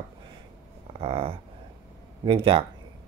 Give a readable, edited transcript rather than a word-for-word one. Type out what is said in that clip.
เนื่องจาก